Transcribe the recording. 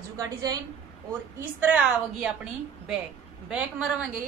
का डिजाइन और इस तरह आवेगी अपनी बैक। बैक में रहेंगे।